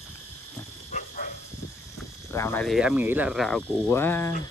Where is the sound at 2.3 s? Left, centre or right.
Centre.